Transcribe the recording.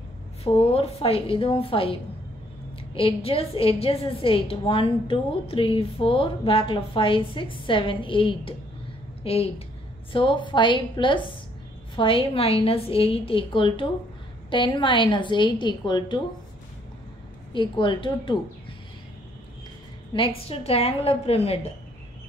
4, 5, இதுவும் 5. Edges is 8. 1, 2, 3, 4, பேக்கில் 5, 6, 7, 8, 8. So 5 plus 5 minus 8 equal to 10 minus 8 equal to 2. Next, triangular pyramid.